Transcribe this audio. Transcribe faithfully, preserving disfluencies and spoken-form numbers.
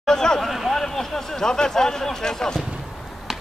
Bari boştasın. Cafer sen, sen kal.